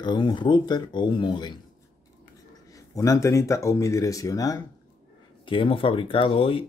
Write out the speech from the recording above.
Un router o un módem. Una antenita omnidireccional que hemos fabricado hoy.